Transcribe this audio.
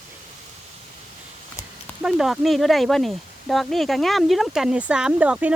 เบิ่งดอกนี่ดูได้บ่นี่ ดอกนี่ก็งามอยู่นำกันนี่สามดอกพี่น้อง